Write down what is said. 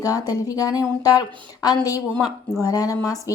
తెలివిగానే ఉంటారు అంది ఉమ. వరాలమ్మ.